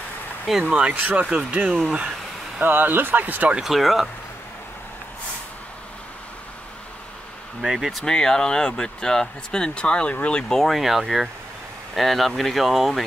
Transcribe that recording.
In my truck of doom. It looks like it's starting to clear up. Maybe it's me, I don't know, but it's been entirely really boring out here. And I'm going to go home and